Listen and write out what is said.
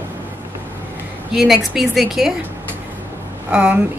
ये next piece देखिए।